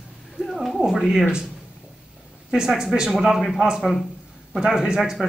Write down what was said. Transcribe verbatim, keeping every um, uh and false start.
Over the years. This exhibition would not have been possible without his expert.